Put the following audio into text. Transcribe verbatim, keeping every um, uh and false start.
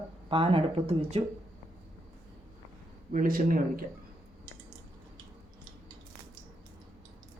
Pan അടുപ്പത്ത് വെച്ചു, വെളിച്ചെണ്ണ ഒഴിക്കാം.